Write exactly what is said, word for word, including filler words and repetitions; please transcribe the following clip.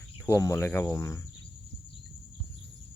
ท่วมหมดเลยครับผม